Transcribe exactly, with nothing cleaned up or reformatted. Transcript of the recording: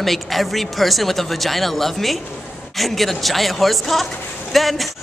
Make every person with a vagina love me and get a giant horse cock? Then.